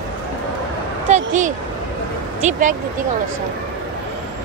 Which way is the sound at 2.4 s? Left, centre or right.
Right.